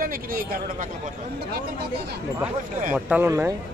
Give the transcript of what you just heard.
మొట్టాలు ఉన్నాయి.